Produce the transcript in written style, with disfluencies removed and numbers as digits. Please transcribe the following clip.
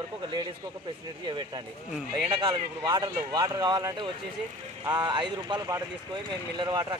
ఒక లేడీస్కి ఒక ఫెసిలిటీ పెట్టండి. ఎండాకాలం ఇప్పుడు వాటర్ కావాలంటే వచ్చేసి 5 రూపాయలు బాటిల్ తీసుకొని మేము మిల్లర్ వాటర్.